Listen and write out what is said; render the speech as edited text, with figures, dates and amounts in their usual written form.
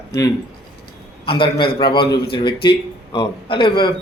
అందరి మీద ప్రభావం చూపించిన వ్యక్తి. అవును. అదే.